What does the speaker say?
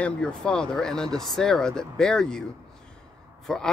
your father, and unto Sarah that bare you. For